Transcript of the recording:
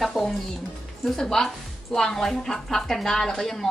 กระโปรงยีนรู้สึกว่าวางไว้พับกันได้แล้วก็ยังมอง